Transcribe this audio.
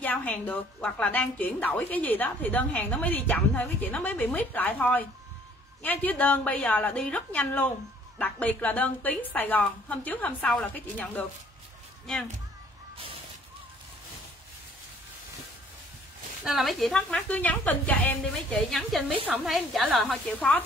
Giao hàng được hoặc là đang chuyển đổi cái gì đó thì đơn hàng nó mới đi chậm thôi, cái chị nó mới bị miss lại thôi nha. Chứ đơn bây giờ là đi rất nhanh luôn, đặc biệt là đơn tuyến Sài Gòn, hôm trước hôm sau là cái chị nhận được nha. Nên là mấy chị thắc mắc cứ nhắn tin cho em đi mấy chị, nhắn trên mic không thấy em trả lời thôi chịu khó.